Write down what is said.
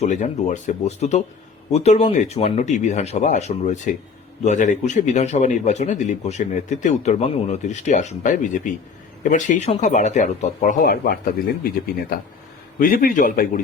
চলে যান ডুয়ার্সে। বস্তুত উত্তরবঙ্গে 54টি বিধানসভা আসন রয়েছে। 2021-এ বিধানসভা নির্বাচনে দিলীপ ঘোষের নেতৃত্বে উত্তরবঙ্গে 29টি আসন পায় বিজেপি। এবার সেই সংখ্যা বাড়াতে আরও তৎপর হওয়ার বার্তা দিলেন বিজেপি নেতা। বিজেপির জলপাইগুড়ি।